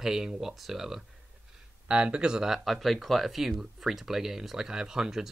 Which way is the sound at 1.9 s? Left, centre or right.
Centre.